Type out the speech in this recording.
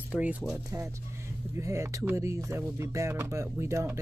Threes will attach. If you had two of these, that would be better, but we don't.